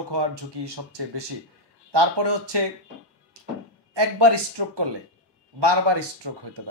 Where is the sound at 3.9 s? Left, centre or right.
Right.